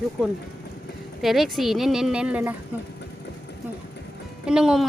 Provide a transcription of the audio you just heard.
ทุกคน แต่เลข4นี่เน้นๆเลยนะ นี่ นี่งม